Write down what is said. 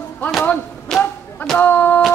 Kanan, gerak, tegak.